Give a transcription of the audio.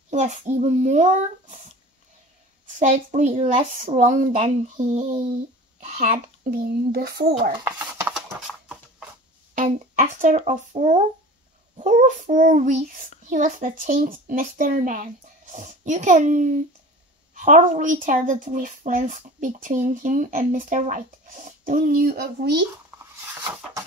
He was even more slightly less wrong than he had been before. And after a whole 4 weeks, he was a changed Mr. Man. You can hardly tell the difference between him and Mr. White. Don't you agree?